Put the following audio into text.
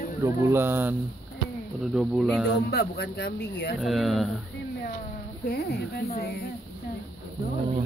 2 bulan. Udah 2 bulan. Ini domba bukan kambing ya. Ya. Oh.